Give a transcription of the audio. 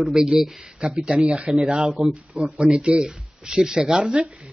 Surveillé, Capitania Générale, on était sur ses gardes.